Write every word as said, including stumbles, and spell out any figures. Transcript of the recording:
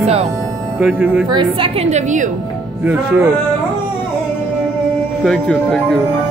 So, Thank you, thank for a you. Second of you. Yeah, sure. Thank you, thank you.